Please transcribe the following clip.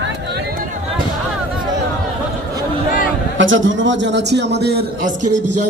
আচ্ছা, ধন্যবাদ জানাচ্ছি আমাদের আজকের এই বিজয়।